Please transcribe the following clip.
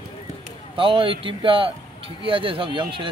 তাও এই টিমটা ঠিকই আছে, সব ইয়াং ছেলে।